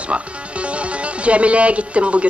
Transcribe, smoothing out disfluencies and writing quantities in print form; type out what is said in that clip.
Cemile'ye gittim bugün.